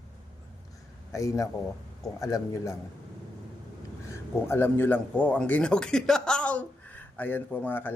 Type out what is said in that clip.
Ay nako, kung alam nyo lang. Kung alam nyo lang po, ang ginaw-ginaw. Ayan po mga.